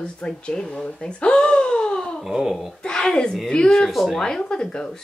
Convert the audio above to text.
It's like jade roller things. Oh, that is beautiful. Why do you look like a ghost?